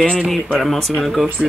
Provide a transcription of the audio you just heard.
Vanity, but I'm also going to go through